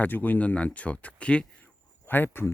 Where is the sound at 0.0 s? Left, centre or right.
Left.